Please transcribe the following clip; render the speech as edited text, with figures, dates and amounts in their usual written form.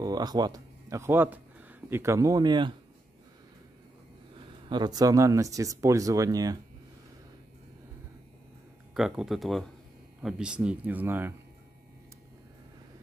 Охват. Охват, экономия, рациональность использования. Как вот этого объяснить, не знаю.